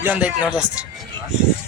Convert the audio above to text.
ಇಲ್ಲೊಂದ್ ಐತಿ ನೋಡ್ರಿ ದೋಸ್ತ.